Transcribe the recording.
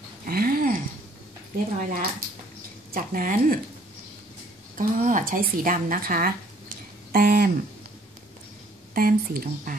เรียบร้อยแล้ว จากนั้น ก็ใช้สีดำนะคะ แต้มสีลงไป